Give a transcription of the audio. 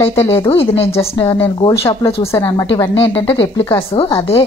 అయితే లేదు. ఇది నేను జస్ట్ గోల్డ్ షాప్లో చూసాను అనమాట. ఇవన్నీ ఏంటంటే రెప్లికాస్, అదే.